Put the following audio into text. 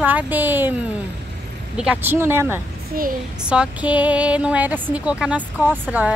Lá de gatinho, né, Ana? Sim. Só que não era assim de colocar nas costas.